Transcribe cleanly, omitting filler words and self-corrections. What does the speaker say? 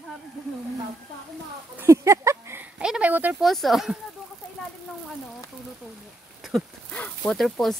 Ayun na, may waterfalls oh. Ayun na doon ka sa ilalim ng ano, tulo-tulo. Waterfalls.